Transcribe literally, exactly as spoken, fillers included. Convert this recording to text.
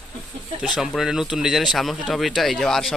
তো সম্পূর্ণ এটা নতুন ডিজাইনের সামনে অংশটা হবে এটা, এই যে আর সব।